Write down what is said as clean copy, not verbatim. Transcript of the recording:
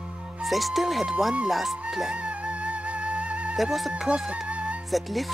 They still had one last plan. There was a prophet that lived